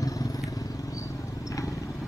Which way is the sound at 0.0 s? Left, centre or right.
Left.